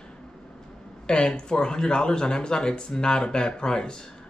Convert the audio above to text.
And for $100 on Amazon, it's not a bad price.